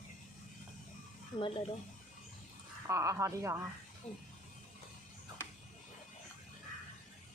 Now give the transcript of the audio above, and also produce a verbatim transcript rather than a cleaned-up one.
หมดเลยเด้อ อ๋อเอาห่อที่สองอ่ะ อืม